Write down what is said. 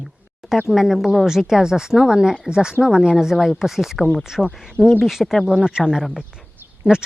Так в мене було життя засноване, я називаю по сільському, що мені більше треба було ночами робити.